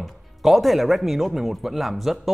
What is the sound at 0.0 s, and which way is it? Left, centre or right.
Speech, centre.